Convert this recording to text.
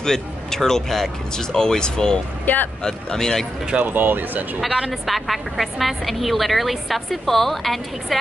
Good turtle pack. It's just always full. Yep. I mean, I travel with all the essentials. I got him this backpack for Christmas and he literally stuffs it full and takes it.